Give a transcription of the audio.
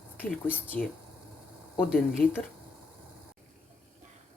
В кількості 1 літр.